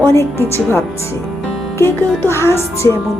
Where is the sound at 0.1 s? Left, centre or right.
Left.